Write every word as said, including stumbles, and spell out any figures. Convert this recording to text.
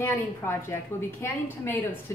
Canning project. We'll be canning tomatoes today.